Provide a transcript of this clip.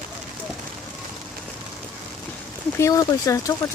비 오고 있어요. 저거.